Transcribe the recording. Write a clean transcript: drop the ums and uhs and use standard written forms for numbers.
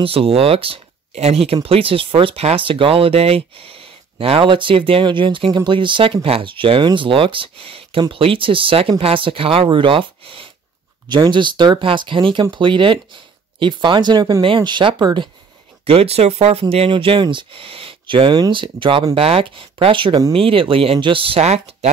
Looks, and he completes his first pass to Golladay. Now let's see if Daniel Jones can complete his second pass. Jones looks, completes his second pass to Kyle Rudolph. Jones' third pass, can he complete it? He finds an open man, Shepard. Good so far from Daniel Jones. Jones dropping back, pressured immediately and just sacked.